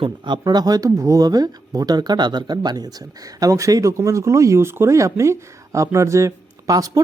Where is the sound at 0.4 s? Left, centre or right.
Right.